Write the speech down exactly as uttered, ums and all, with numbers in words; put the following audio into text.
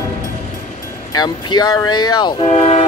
M P R A L.